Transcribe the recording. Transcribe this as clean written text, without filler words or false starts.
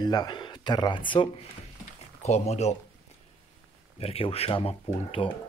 Il terrazzo, comodo perché usciamo appunto.